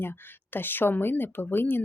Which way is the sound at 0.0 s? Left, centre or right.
Left.